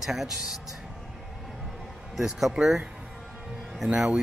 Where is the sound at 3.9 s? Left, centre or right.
Centre.